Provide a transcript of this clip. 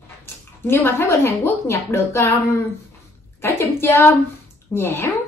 Nhưng mà thấy bên Hàn Quốc nhập được cả chôm chôm, nhãn.